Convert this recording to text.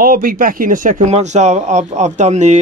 I'll be back in a second once I've done the